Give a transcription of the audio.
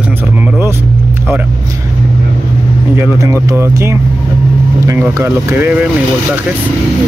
Sensor número 2. Ahora, ya lo tengo todo aquí. Tengo acá lo que debe, mis voltajes.